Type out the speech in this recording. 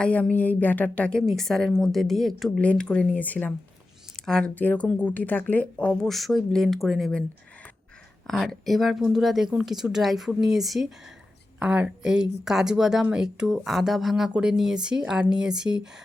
তাই আমি এই ব্যাটারটাকে মিক্সারের মধ্যে দিয়ে একটু ব্লেন্ড করে নিয়েছিলাম। আর এরকম গুটি থাকলে অবশ্যই ব্লেন্ড করে নেবেন। আর এবার বন্ধুরা দেখুন, কিছু ড্রাই ফ্রুট নিয়েছি, আর এই কাজু বাদাম একটু আদা ভাঙা করে নিয়েছি, আর নিয়েছি।